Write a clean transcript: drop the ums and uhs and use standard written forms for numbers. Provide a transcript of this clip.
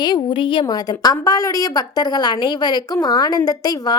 உரிய மாதம். அம்பாளுடைய பக்தர்கள் அனைவருக்கும் ஆனந்தத்தை